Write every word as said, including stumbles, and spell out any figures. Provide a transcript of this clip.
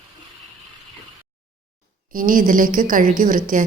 ഇനി ഇതിലേക്ക് കഴുകി വൃത്തിയാക്കി.